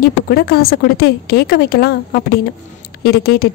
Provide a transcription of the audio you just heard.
இப்போ கூட காசை கொடுத்து கேட்க வைக்கலாம் அப்படின்னு. இதை கேட்டுட்டு.